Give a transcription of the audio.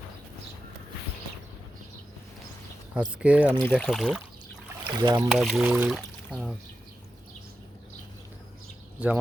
আজকে আমি দেখাবো যে আমরা যে জামা।